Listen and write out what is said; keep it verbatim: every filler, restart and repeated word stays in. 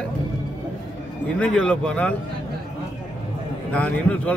இன்னும் சொல்ல போனால் நான் இன்னும் சொல்ல.